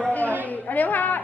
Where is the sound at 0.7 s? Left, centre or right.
Left.